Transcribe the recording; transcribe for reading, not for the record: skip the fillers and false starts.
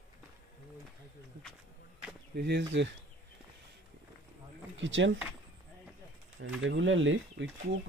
This is the kitchen, and regularly we cook.